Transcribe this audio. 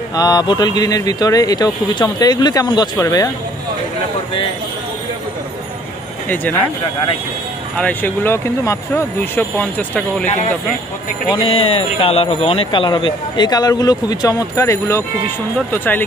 Bottle গ্রিনের ভিতরে, এটাও খুবই চমৎকার। এগুলো কেমন গজ পড়ে ভাইয়া? এই যে না 250, এগুলো কিন্তু মাত্র 250 টাকা হলে কিন্তু আপনার অনেক কালার হবে, অনেক কালার হবে। এই কালারগুলো খুবই চমৎকার, এগুলো খুবই সুন্দর। তো চাইলে